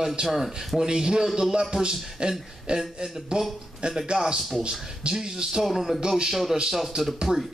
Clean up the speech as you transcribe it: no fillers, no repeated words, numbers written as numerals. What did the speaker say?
Unturned. When he healed the lepers in the book and the Gospels, Jesus told them to go show themselves to the priest.